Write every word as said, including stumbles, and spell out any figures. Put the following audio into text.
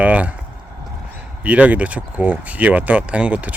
일하기도 좋고 기계 왔다 갔다 하는 것도.